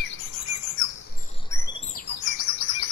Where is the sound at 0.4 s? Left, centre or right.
Left.